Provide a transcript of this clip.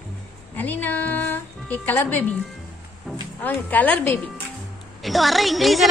Alina, ஏ colour baby, அவங்க colour baby. வர English.